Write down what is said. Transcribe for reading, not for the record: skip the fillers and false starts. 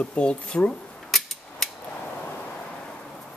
The bolt through.